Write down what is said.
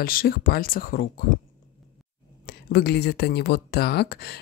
Больших пальцах рук. Выглядят они вот так.